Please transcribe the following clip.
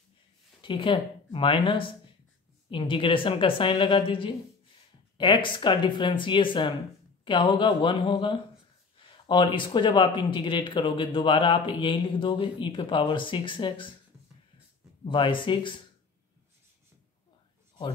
ठीक है, minus integration का साइन लगा दीजिए, x का डिफ्रेंसिएशन क्या होगा, 1 होगा, और इसको जब आप इंटीग्रेट करोगे दोबारा आप यही लिख दोगे e पे power 6x by 6। और।